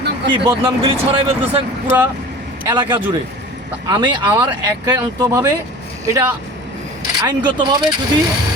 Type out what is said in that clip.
কি বদনামগুলি ছড়াই ফেলতেছে পুরা এলাকা জুড়ে। আমি আমার একান্তভাবে এটা আইনগতভাবে যদি